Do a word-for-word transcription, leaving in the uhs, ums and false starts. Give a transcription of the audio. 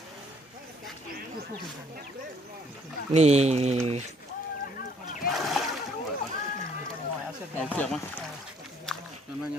นี่ เอาเชือกมา โยนมา.